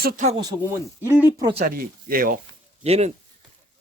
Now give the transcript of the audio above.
숯하고 소금은 1, 2%짜리예요. 얘는.